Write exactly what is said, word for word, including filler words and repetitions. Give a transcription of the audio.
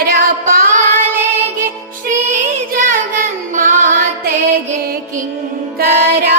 ಪಾಲೆಗೆ Shri ಜಗನ್ಮಾತೆಗೆ ಕಿಂಕರ.